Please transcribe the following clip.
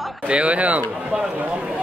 레오 형.